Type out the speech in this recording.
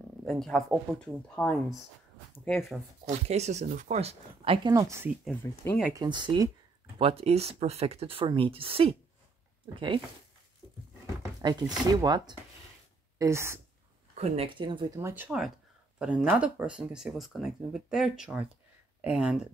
And you have opportune times, okay, if you have cold cases. And of course, I cannot see everything. I can see what is profected for me to see, okay? I can see what is connecting with my chart, but another person can see what's connecting with their chart. And